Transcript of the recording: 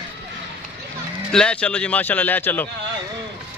لے چلو جی، ماشاءاللہ لے چلو۔